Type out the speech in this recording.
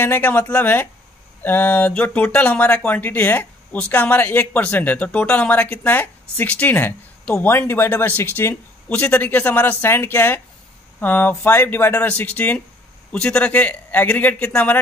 कहने का मतलब है जो टोटल हमारा क्वांटिटी है उसका हमारा 1% है, तो टोटल हमारा कितना है 16 है, तो 1 डिवाइडेड बाय 16। उसी तरीके से हमारा सैंड क्या है 5 डिवाइडेड बाय 16। उसी तरह के एग्रीगेट कितना हमारा?